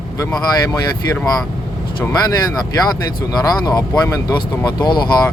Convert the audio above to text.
Вимагає моя фірма, що в мене на п'ятницю на рано appointment до стоматолога.